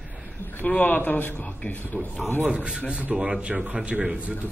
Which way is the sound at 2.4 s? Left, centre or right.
Right.